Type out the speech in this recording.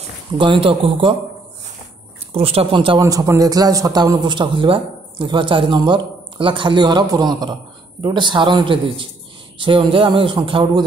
ଗଣିତ କୁହୁକ ପୃଷ୍ଠା 55 56 ଯାଇଥିଲା, 57 ପୃଷ୍ଠା ଖୋଲିବା, ଦେଖିବା 4 ନମ୍ବର ହେଲା ଖାଲି ଘର ପୂରଣ କର। ଏଠି ଗୋଟେ ସାରଣୀଟେ ଦେଇଛି, ସେଇ ଅନୁଯାୟୀ ଆମେ ସଂଖ୍ୟା ଗୁଡ଼ିକୁ।